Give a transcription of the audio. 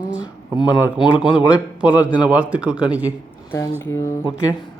ரொம்ப நல்லா இருக்கு. உங்களுக்கு வந்து உழைப்பாளர் தின வாழ்த்துக்கள் கனிக்கு. Thank you. Okay.